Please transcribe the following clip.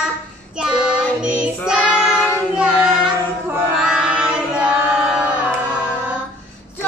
祝你生日快乐。